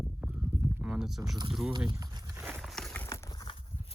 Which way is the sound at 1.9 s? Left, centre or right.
Right.